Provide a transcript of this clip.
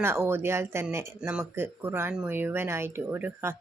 ഓതിയാൽ തന്നെ നമുക്ക് ഖുർആൻ മുഴുവനായിട്ട് ഒരു.